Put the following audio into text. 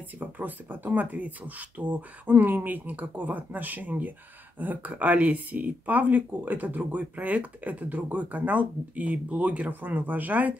Эти вопросы потом ответил, что он не имеет никакого отношения к Олесе и Павлику. Это другой проект, это другой канал, и блогеров он уважает.